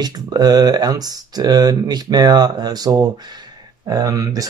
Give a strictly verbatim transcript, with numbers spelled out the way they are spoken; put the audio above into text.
Nicht äh, ernst, äh, nicht mehr äh, so, ähm, wie